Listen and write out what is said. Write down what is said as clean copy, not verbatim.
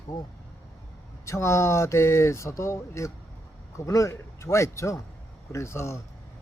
청와대에서도 이제 그분을 좋아했죠. 그래서.